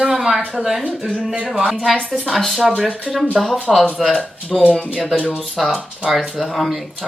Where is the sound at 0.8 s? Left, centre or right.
Right.